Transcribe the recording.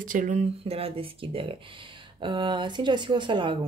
Luni de la deschidere. Sincer să fiu, o să-l arunc.